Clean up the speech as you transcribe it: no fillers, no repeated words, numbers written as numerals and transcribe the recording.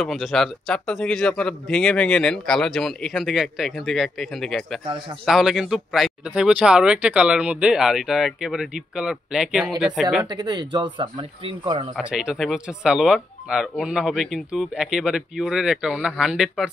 50। আর চারটা থেকে যদি আপনারা ভেঙে ভেঙে নেন কালার, যেমন এখান থেকে একটা, এখান থেকে একটা, এখান থেকে একটা, তাহলে কিন্তু প্রাইস। এটা থাকবে হচ্ছে আরো একটা কালারের মধ্যে, আর এটা একেবারে deep colour black এর মধ্যে থাকবে। কিন্তু জলসাপ মানে প্রিন্ট করানো। আচ্ছা, এটা থাকবে হচ্ছে সালোয়ার, আর ওড়না হবে কিন্তু একেবারে পিওরের একটা ওড়না, 100%